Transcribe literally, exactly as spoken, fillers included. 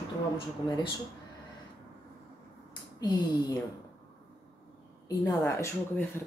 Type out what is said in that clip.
Nosotros vamos a comer eso. Y, y nada, eso es lo que voy a hacer.